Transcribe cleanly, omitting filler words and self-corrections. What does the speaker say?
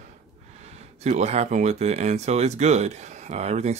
See what will happen with it. And so it's good. Everything.